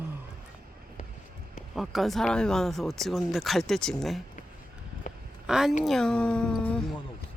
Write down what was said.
아까 사람이 많아서 못 찍었는데 갈 때 찍네. 안녕.